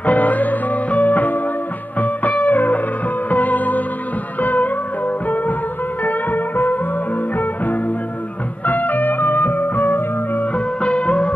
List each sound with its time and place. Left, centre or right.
0.0 s music: left
10.8 s music: left